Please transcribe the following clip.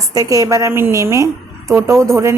থেকে এবার আমি নেমে টোটোও ধরে।